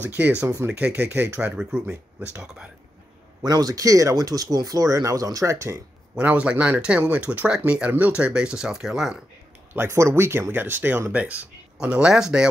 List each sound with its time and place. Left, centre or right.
0.0 s speech: right
0.4 s speech: right
0.7 s speech: centre
1.6 s speech: centre
3.4 s speech: right
6.1 s speech: centre
9.8 s speech: right; by 12.4 s centre